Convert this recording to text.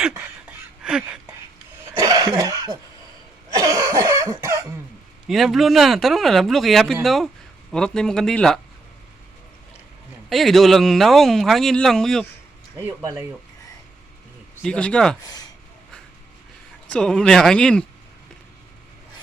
Ina blue na, tarong na na blue kay hapit na oh. Urot na imong kandila. Ay, do lang naong, hangin lang uyop. Layo ba, layo? Di ko siga. So, na hangin.